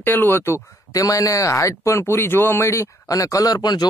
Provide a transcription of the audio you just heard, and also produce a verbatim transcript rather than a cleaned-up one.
હતું તેમાં એને હાઇટ પણ પૂરી જોવા મળી અને કલર પણ જોવા.